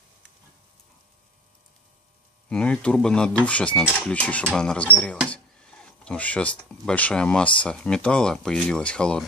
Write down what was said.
Ну и турбонаддув сейчас надо включить, чтобы она разгорелась. Потому что сейчас большая масса металла появилась холодная.